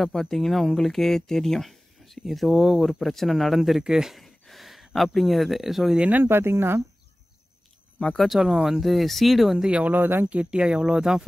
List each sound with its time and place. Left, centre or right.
0.0 s speech: centre
4.2 s speech: centre
6.2 s speech: right
8.2 s speech: centre
9.7 s speech: right
9.9 s speech: right
10.3 s speech: right